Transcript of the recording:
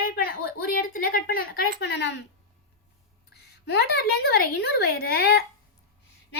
ஒரு இடத்துல கனெக்ட் பண்ணணும். மோட்டார்லேருந்து வர இன்னொரு ஒயரை.